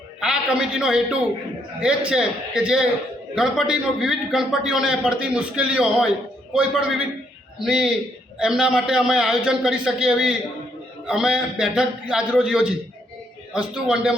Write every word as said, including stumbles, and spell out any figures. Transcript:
આ કમિટીનો હેતુ એ જ છે કે જે ગણપતિ, વિવિધ ગણપતિઓને પડતી મુશ્કેલીઓ હોય, કોઈ પણ વિવિધની, એમના માટે અમે આયોજન કરી શકીએ એવી અમે બેઠક આજરોજ યોજી. અસ્તુ, વંદે.